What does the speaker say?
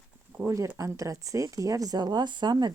Колір антрацит я взяла саме.